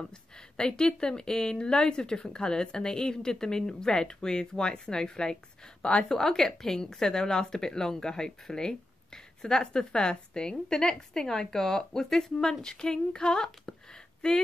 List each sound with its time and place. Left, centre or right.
0.6 s speech: centre